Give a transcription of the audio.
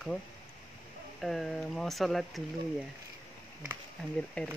Mau sholat dulu ya, ambil air.